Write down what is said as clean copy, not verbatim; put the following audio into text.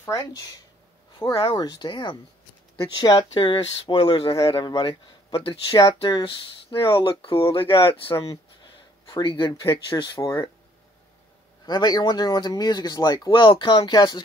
French. 4 hours, damn. The chapters, spoilers ahead, everybody. But the chapters, they all look cool. They got some pretty good pictures for it. And I bet you're wondering what the music is like. Well, Comcast is